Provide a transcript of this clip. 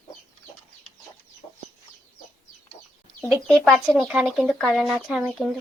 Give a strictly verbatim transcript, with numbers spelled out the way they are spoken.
দেখতেই পাচ্ছেন এখানে কিন্তু কারেন্ট আছে, আমি কিন্তু।